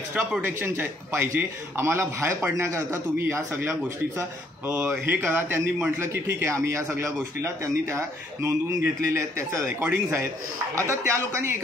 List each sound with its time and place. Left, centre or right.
0.2 s speech: centre
0.6 s a man's voice: right
4.8 s a man's voice: right